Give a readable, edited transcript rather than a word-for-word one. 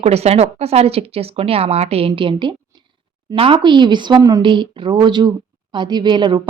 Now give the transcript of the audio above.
కూడా ఇస్తానండి, ఒక్కసారి చెక్ చేసుకోండి. ఆ మాట ఏంటి అంటే, నాకు ఈ విశ్వం నుండి రోజు 10,000 రూపాయలు.